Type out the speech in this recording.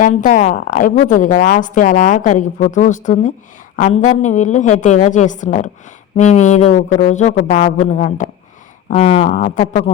అంతా అయిపోతుంది కదా, ఆస్తి అలా కరిగిపోతూ వస్తుంది. అందరినీ వీళ్ళు హెతేవా చేస్తున్నారు. మేము ఏదో ఒకరోజు ఒక బాబుని కంటాం తప్పకుండా.